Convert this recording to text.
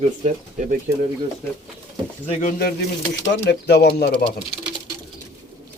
Göster. Ebekeleri göster. Size gönderdiğimiz kuşların hep devamları bakın.